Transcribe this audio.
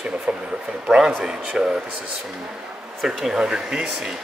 You know, from the Bronze Age. This is from 1300 BC.